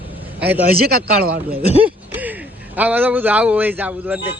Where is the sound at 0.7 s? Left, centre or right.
Right.